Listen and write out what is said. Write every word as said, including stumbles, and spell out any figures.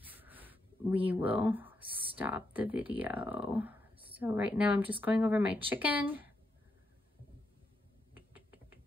We will stop the video. So right now I'm just going over my chicken.